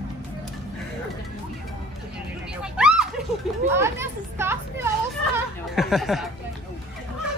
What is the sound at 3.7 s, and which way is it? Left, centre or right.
Speech, centre.